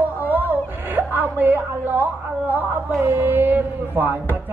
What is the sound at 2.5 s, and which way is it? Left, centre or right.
A man's voice, right.